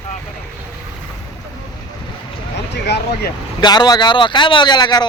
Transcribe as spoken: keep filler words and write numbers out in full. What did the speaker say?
आमची गारवा घ्या. गारवा, गारवा. काय भाव गेला गारवा?